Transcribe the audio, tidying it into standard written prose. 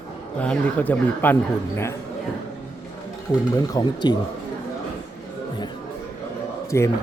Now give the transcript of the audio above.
ร้านนี้เขาจะมีปั้นหุ่นนะ หุ่นเหมือนของจริง เนี่ย เจมส์